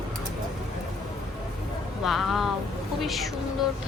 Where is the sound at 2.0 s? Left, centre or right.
Centre.